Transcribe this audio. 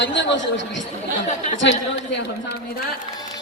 맞는 것으로 정했습니다. 잘 들어주세요. 감사합니다.